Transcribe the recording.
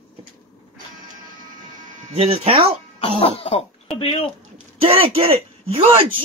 Did it count? Oh. Bill. Get it, get it! Good.